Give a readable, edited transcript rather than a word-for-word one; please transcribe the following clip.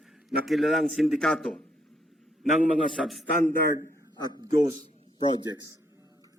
Na kilalang sindikato ng mga substandard at ghost projects.